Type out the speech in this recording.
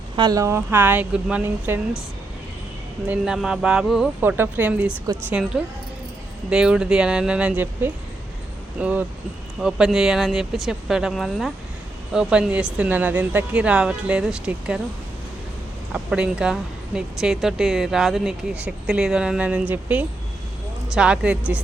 Hello, hi, good morning friends. నిన్న మా బాబు photo frame తీసుకొచ్చిండ్రు, దేవుడిది అని చెప్పి ఓపెన్ చేయనని చెప్పి చెప్పడం వలన ఓపెన్ చేస్తున్నాను. అది ఎంతకీ రావట్లేదు స్టిక్కరు. అప్పుడు ఇంకా నీకు చేతితోటి రాదు, నీకు శక్తి లేదు అని చెప్పి చాకు తెచ్చిస్తే.